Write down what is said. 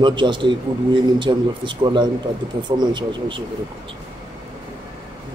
Not just a good win in terms of the scoreline, but the performance was also very good.